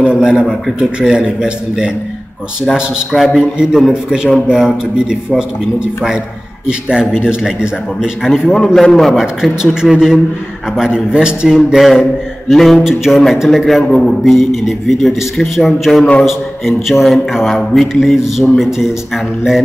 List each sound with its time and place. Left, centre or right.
0.0 s a sound: centre
0.7 s a man's voice: centre
2.6 s a man's voice: centre
3.5 s a man's voice: centre
8.7 s a man's voice: centre
9.1 s a man's voice: centre